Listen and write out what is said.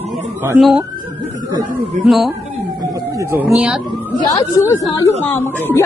Ну? Ну? Нет. Я цю знаю маму. Я